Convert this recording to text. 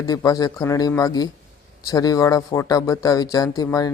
પાસે ખંડણી માગી છરીવાળા ફોટા બતાવી જાનથી મારી.